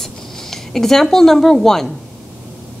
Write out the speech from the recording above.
Example number 1.